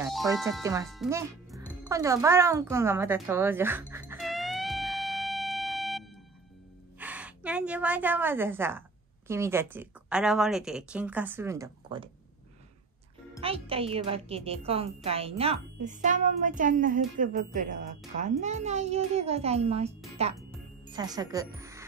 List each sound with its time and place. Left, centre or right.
0.0 s music: centre
7.0 s a woman's voice: centre
13.4 s a child's voice: centre